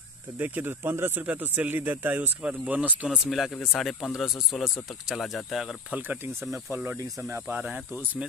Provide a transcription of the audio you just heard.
तो देखिए दोस्तों 1500 रुपया तो सैलरी देता है, उसके बाद बोनस तोनस मिला करके 1550 1600 तक चला जाता है। अगर फल कटिंग समय फल लोडिंग समय आप आ रहे हैं तो उसमें।